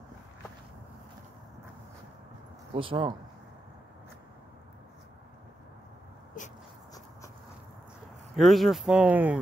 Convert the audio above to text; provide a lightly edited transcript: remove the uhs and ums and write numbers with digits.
What's wrong? Here's your phone.